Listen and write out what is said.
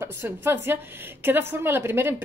su infancia, que da forma a la primera